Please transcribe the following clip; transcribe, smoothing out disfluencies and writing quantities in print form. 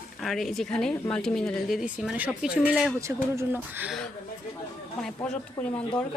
আর এই যেখানে মাল্টিমিনারেল দিয়ে দিছি, মানে সব কিছু মিলায় হচ্ছে গরুর জন্য মানে পর্যাপ্ত পরিমাণ দরকার।